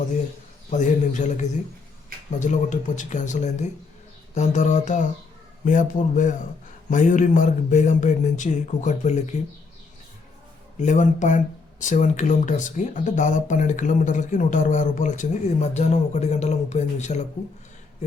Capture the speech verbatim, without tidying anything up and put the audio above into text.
పది పదిహేడు నిమిషాలకి ఇది. మధ్యలో ఒక ట్రిప్ వచ్చి క్యాన్సిల్ అయింది. దాని తర్వాత మియాపూర్ బే మయూరి మార్గ్ బేగంపేట నుంచి కూకట్పల్లికి eleven point seven కిలోమీటర్స్కి, అంటే దాదాపు పన్నెండు కిలోమీటర్లకి నూట అరవై ఆరు రూపాయలు వచ్చింది. ఇది మధ్యాహ్నం ఒకటి గంటల ముప్పై ఎనిమిది నిమిషాలకు.